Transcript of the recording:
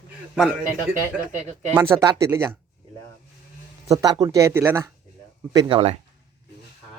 มัน แกะก็แกะก็แกะก็แกะ มันสตาร์ทติดหรือยัง ติดแล้วครับ สตาร์ทกุญแจติดแล้วนะ ติดแล้ว มันเป็นกับอะไร อยู่ขา